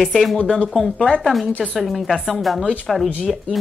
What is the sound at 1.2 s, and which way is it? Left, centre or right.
A woman's voice, centre.